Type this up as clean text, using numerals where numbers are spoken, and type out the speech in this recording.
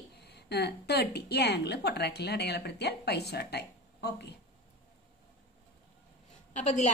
30. ഈ angle പൊട്രാക്ടറിൽ അടയാളപ്പെടുത്തിയാൽ pi ചാർട്ടായി. Okay, അപ്പൊ ഇതിൽ